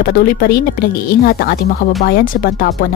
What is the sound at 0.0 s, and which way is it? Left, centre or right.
Speech, left.